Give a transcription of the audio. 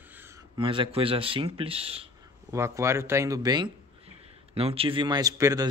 Mas é coisa simples. O aquário tá indo bem. Não tive mais perdas.